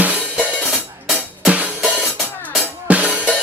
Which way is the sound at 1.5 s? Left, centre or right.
Centre.